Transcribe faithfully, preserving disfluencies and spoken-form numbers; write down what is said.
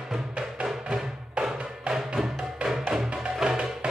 (no speech)